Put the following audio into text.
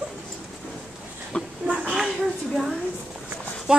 My eye hurts, you guys.